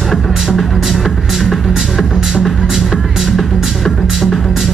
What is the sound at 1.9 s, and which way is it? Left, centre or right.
Music, centre.